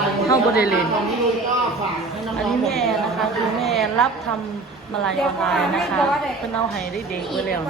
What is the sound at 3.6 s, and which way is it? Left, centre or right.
Speech, centre.